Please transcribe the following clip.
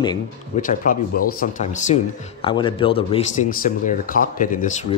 Which I probably will sometime soon, I want to build a racing simulator cockpit in this room.